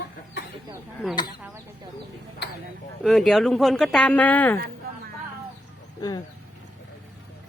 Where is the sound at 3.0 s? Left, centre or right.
Centre.